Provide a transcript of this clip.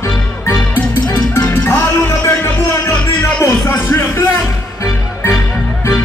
All who no beg the boy nothing in a bus, a straight black.